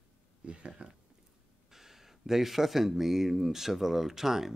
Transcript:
Yeah. They threatened me several times.